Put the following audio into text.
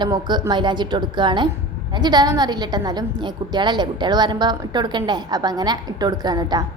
Mock മൈലാഞ്ചി ഇട്ട് കൊടുക്കുകയാണ്. മൈലാഞ്ചി ഇടാനൊന്നും അറിയില്ല കേട്ടോ, എന്നാലും കുട്ടികളല്ലേ, കുട്ടികൾ പറയുമ്പോൾ ഇട്ട് കൊടുക്കണ്ടേ, അപ്പം അങ്ങനെ ഇട്ട് കൊടുക്കുകയാണ് കേട്ടോ.